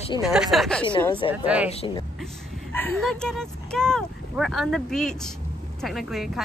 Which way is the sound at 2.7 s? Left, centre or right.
Centre.